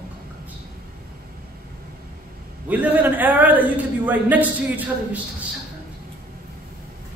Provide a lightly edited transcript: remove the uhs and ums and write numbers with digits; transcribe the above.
Call comes. We live in an era that you can be right next to each other, you're still separate.